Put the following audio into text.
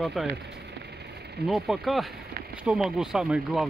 Хватает. Но пока, что могу самое главное.